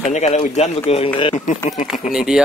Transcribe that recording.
Soalnya kalau hujan bekurang. Ini dia.